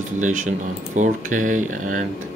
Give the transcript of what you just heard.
Resolution on 4K and